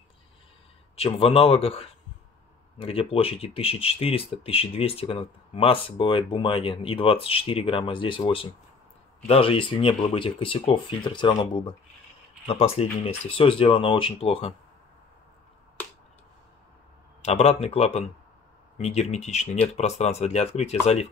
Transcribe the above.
чем в аналогах, где площадь и 1400, 1200, масса бывает бумаги, и 24 грамма, здесь 8. Даже если не было бы этих косяков, фильтр все равно был бы на последнем месте. Все сделано очень плохо. Обратный клапан не герметичный, нет пространства для открытия, залив.